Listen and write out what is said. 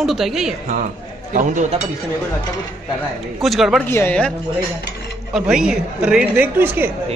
होता है क्या ये? हाँ काउंट तो होता है, पर इससे मेरे को लगता है कुछ कर रहा है, कुछ गड़बड़ किया है यार। और भाई रेट देख तू इसके।